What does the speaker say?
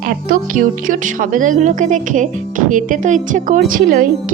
এত cute cute সবেদাগুলোকে দেখে খেতে তো ইচ্ছে করছিলই।